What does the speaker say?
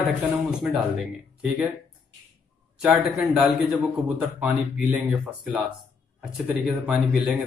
ढक्कन हम उसमें डाल देंगे, ठीक है। 4 ढक्कन डाल के जब वो कबूतर पानी पी लेंगे फर्स्ट क्लास, अच्छे तरीके से पानी पी लेंगे।